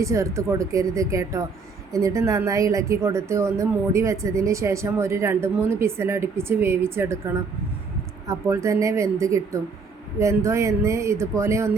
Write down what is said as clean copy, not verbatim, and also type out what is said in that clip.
ചേർത്ത് കൊടുക്കരുത് കേട്ടോ. എന്നിട്ട് നന്നായി ഇളക്കി കൊടുത്ത് ഒന്ന് മൂടി വെച്ചതിന് ശേഷം ഒരു 2-3 പിസലടുപ്പിച്ച് വേവിച്ചെടുക്കണം. അപ്പോൾ തന്നെ വെന്ത് കിട്ടും. വെന്തോ എന്ന് ഇതുപോലെ ഒന്ന്.